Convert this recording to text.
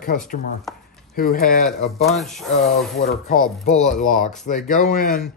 Customer who had a bunch of what are called bullet locks. They go in.